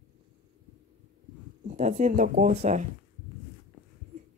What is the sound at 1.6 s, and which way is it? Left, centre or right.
Speech, right.